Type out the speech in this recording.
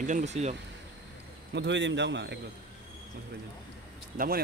একজন গুচি যাওক, মই ধৰি দিম, যাওক না একজন, মই ধৰি দিম। যাব।